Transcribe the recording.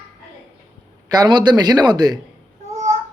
কার মধ্যে? মেশিনের মধ্যে?